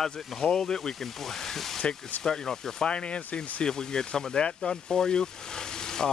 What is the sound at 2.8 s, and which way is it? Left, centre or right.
Speech, left.